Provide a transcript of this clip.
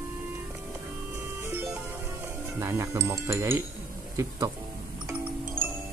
Đã nhặt được một tờ giấy. Tiếp tục.